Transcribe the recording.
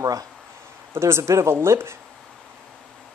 But there's a bit of a lip.